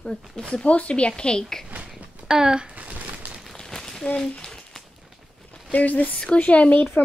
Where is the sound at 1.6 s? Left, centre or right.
Right.